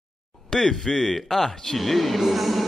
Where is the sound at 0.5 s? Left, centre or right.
Centre.